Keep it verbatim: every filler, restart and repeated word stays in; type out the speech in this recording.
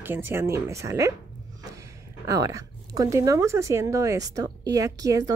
Quien se anime, ¿sale? Ahora, continuamos haciendo esto y aquí es donde